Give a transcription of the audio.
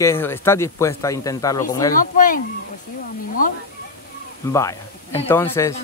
Que estás dispuesta a intentarlo con él. No, pues sí, a mi modo. Vaya, entonces.